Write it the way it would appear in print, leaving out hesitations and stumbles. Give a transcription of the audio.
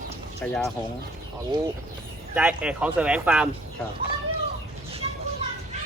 พญาหงส์ ของ ใจของแสวงฟาร์ม ครับ